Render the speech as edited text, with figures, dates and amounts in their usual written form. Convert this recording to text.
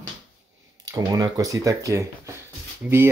Como una cosita que vi.